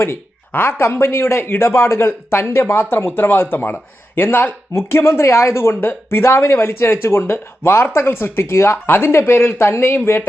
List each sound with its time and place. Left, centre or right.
0.0 s speech: left